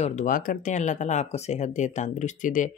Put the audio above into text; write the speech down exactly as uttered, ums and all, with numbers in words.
और दुआ करते हैं अल्लाह ताला आपको सेहत दे, तंदुरुस्ती दे।